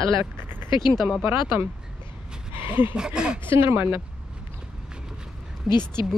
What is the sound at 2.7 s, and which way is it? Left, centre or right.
Speech, right.